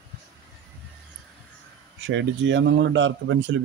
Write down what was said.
Shade ചെയ്യാൻ നിങ്ങൾ dark pencil.